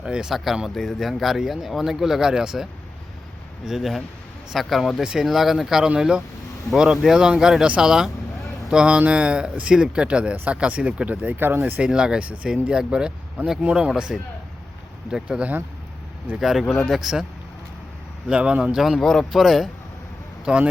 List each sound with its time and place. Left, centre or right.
0.0 s speech: centre
3.7 s speech: centre; by 11.7 s right
11.8 s speech: centre
15.1 s speech: centre
16.4 s speech: centre
18.3 s speech: centre
20.4 s speech: centre